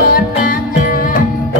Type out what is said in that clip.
Konangan.